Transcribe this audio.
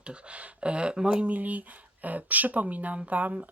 Moi mili, przypominam Wam,